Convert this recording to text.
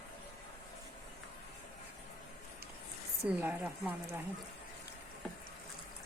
Bismillahirrahmanirrahim.